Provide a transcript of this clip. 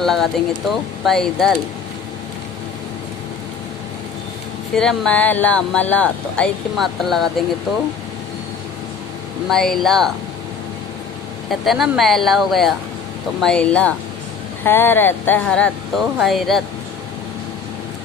लगा देंगे तो पैदल। फिर है मैला मला, तो आई की मात्रा लगा देंगे तो मैला। कहते हैं ना मैला हो गया तो मैला। है रहता हरत तो हैरत।